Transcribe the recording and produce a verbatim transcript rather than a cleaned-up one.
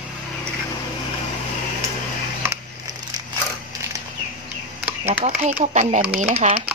แล้วก็ให้เข้ากันแบบนี้นะคะ